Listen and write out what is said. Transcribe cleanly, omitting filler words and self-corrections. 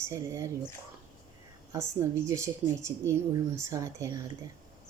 Kimseler yok. Aslında video çekmek için en uygun saat herhalde.